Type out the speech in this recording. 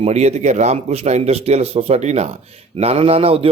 મળી હતી કે રામકૃષ્ણ ઇન્ડસ્ટ્રીયલ સોસાયટીના નાના નાના ઉદ્યોગ.